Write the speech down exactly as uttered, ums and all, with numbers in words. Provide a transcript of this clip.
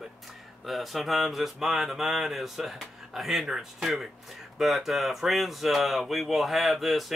But uh, sometimes this mind of mine is uh, a hindrance to me. But uh, friends, uh, we will have this.